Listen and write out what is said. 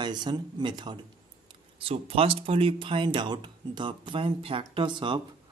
Method. So first of all, we find out the prime factors of